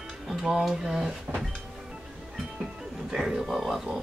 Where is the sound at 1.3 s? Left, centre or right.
Right.